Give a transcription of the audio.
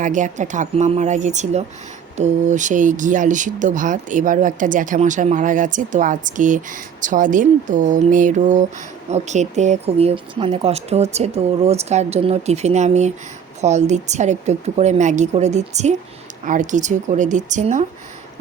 আগে একটা ঠাকমা মারা গেছিলো, তো সেই ঘি আলু সিদ্ধ ভাত। এবারও একটা জ্যাঠামশাই মারা গেছে, তো আজকে 6 দিন। তো মেয়েরও খেতে খুবই মানে কষ্ট হচ্ছে। তো রোজকার জন্য টিফিনে আমি ফল দিচ্ছি আর একটু একটু করে ম্যাগি করে দিচ্ছি, আর কিছুই করে দিচ্ছি না।